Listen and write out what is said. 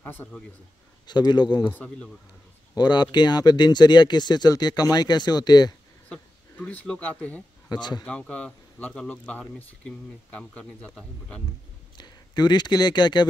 हाँ सर, हो गया सर। सभी लोगों को? सभी लोगों का हो गया सर। और आपके यहाँ पे दिनचर्या किससे चलती है, कमाई कैसे होती है? सर टूरिस्ट लोग आते हैं। अच्छा। गांव का लड़का लोग बाहर में सिक्किम में काम करने जाता है, भूटान में। टूरिस्ट के लिए क्या क्या?